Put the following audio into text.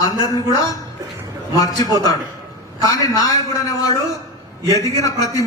అందరిని కూడా మర్చిపోతాడు. కానీ నాయకుడు అనేవాడు ఎదిగిన ప్రతి